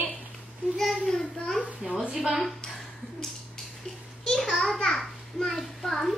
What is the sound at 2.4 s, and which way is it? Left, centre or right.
Speech, centre.